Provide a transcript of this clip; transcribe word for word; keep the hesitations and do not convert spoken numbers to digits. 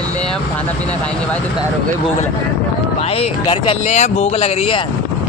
चल रहे हैं अब खाना पीना खाएंगे भाई, दोपहर हो गई, भूख लग भाई घर चल रहे हैं, भूख लग रही है।